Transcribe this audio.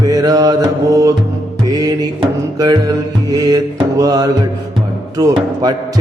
பெறாத போதும் பேணி உன்கழல் ஏத்துவார்கள் மற்றோர் பற்றி.